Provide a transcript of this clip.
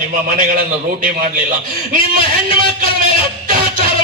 ನಿಮ್ಮ ಮನೆಗಳನ್ನು ಲೂಟಿ ಮಾಡಲಿಲ್ಲ, ನಿಮ್ಮ ಹೆಣ್ಣು ಮಕ್ಕಳ ಮೇಲೆ ಅತ್ಯಾಚಾರ.